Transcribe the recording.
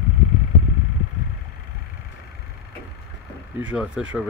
Usually I fish over